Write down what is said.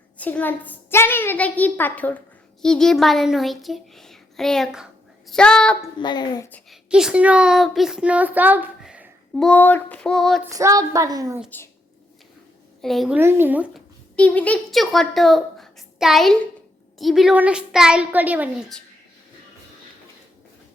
সেখানে জানি না এটা কি পাথর, কি দিয়ে বানানো হয়েছে। আরে দেখো সব বানানো হয়েছে, কৃষ্ণ কৃষ্ণ সব বোট ফোট সব বানানো হয়েছে। আর এগুলো নিমট। টিভি দেখছো কত স্টাইল, টিভির অনেক স্টাইল করে বানিয়েছে।